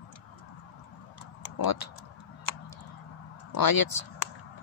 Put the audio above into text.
Вот. Молодец.